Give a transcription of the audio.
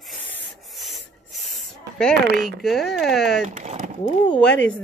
S, S, S. Very good. Ooh, what is